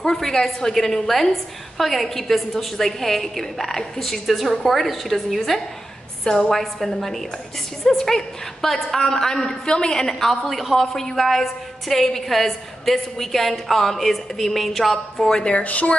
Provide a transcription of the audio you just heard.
Record for you guys till I get a new lens. Probably gonna keep this until she's like, hey, give it back, because she doesn't record and she doesn't use it. So why spend the money if I just use this, right? But I'm filming an Alphalete haul for you guys today because this weekend is the main drop for their shorts.